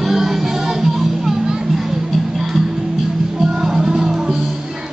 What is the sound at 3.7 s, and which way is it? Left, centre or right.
Music, centre.